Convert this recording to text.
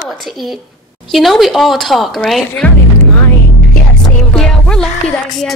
What to eat. You know we all talk, right? You're not even lying. Yeah, same. Yeah, we're lucky that he has.